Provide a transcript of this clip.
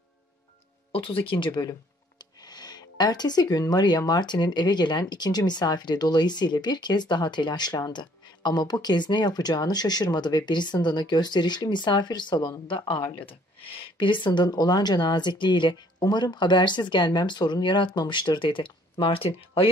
32. Bölüm. Ertesi gün Maria Martin'in eve gelen ikinci misafiri dolayısıyla bir kez daha telaşlandı. Ama bu kez ne yapacağını şaşırmadı ve Brissenden'ı gösterişli misafir salonunda ağırladı. Brissenden olanca nazikliğiyle "Umarım habersiz gelmem sorun yaratmamıştır" dedi. Martin, "Hayır.